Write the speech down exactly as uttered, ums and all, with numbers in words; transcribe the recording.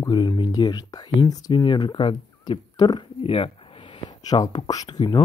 Көрермендер, «Таинственная река» деп тұр, иә. Жалпы күшті кино.